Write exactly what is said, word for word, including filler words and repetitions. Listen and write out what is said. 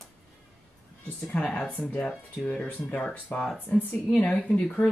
Just to kind of add some depth to it or some dark spots. And see, you know, you can do curly.